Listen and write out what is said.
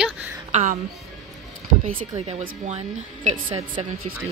But basically there was one that said 750.